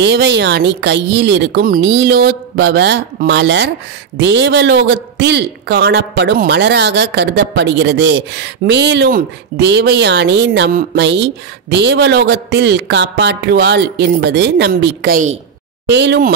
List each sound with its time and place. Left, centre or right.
0.0 s a woman's voice: right